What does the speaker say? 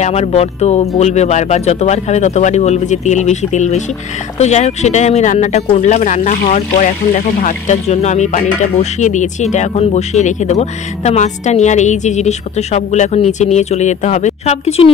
আমার বর তো বলবে বারবার, যতবার খাবে ততবারই বলবে যে তেল বেশি তেল বেশি। তো যাই হোক, সেটাই আমি রান্নাটা করলাম। রান্না হওয়ার পর এখন দেখো ভাতটার জন্য আমি পানিটা বসিয়ে দিয়েছি, এটা এখন বসিয়ে রেখে দেবো। তা মাছটা নিয়ে আর এই যে জিনিসপত্র সবগুলো এখন নিচে নিয়ে চলে যেতে হবে। সব কিছু।